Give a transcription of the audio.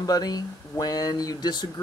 Somebody when you disagree.